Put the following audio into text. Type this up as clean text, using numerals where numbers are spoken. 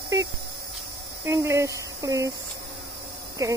Speak English, please. Okay.